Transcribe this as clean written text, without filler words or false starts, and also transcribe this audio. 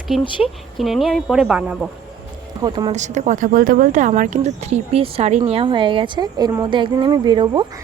কিনছি, কিনে নিয়ে আমি পরে বানাবো। দেখো, তোমাদের সাথে কথা বলতে বলতে আমার কিন্তু 3 পিস শাড়ি নেওয়া হয়ে গেছে। এর মধ্যে একদিন আমি বেরোবো।